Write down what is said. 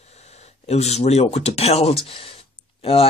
It was just really awkward to build.